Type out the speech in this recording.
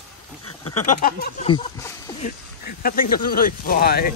That thing doesn't really fly.